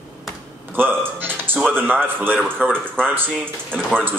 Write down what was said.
Club. Two other knives were later recovered at the crime scene, and according to